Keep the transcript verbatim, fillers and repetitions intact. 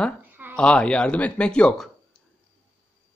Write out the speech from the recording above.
Aa, yardım etmek yok.